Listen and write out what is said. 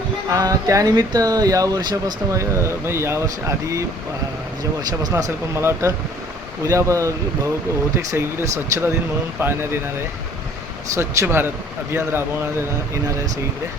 त्यानिमित्त या वर्षापासून, म्हणजे या वर्ष आधी ज्या वर्षापासून असेल, पण मला वाटतं उद्या बहुतेक सगळीकडे स्वच्छता दिन म्हणून पाळण्यात येणार आहे. स्वच्छ भारत अभियान राबवण्यात येणार आहे सगळीकडे.